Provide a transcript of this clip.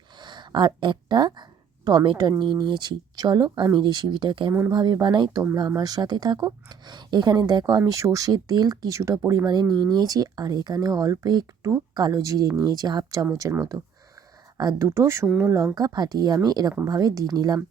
আর একটা টমেটো নিয়ে নিয়েছি। চলো আমি রেসিপিটা কেমনভাবে বানাই তোমরা আমার সাথে থাকো। এখানে দেখো আমি সর্ষের তেল কিছুটা পরিমাণে নিয়ে নিয়েছি, আর এখানে অল্প একটু কালো জিরে নিয়েছি হাফ চামচের মতো, আর দুটো শুকনো লঙ্কা ফাটিয়ে আমি এরকমভাবে দিয়ে নিলাম।